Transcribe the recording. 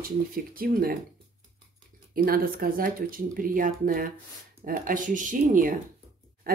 Очень эффективное и, надо сказать, очень приятное ощущение.